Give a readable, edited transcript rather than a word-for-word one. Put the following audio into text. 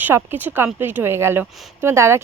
সব কিছু কমপ্লিট হয়ে গেল। তোমার দাদা।